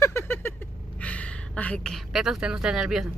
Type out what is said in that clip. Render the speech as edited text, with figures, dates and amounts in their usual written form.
Ay, qué peta, usted no está nervioso.